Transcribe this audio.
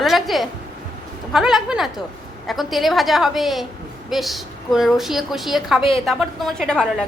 ভালো লাগছে? তো ভালো লাগবে না তো? এখন তেলে ভাজা হবে, বেশ রসিয়ে কষিয়ে খাবে, তারপর তোমার সেটা ভালো লাগবে।